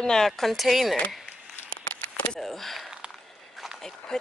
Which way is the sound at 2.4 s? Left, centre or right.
Centre.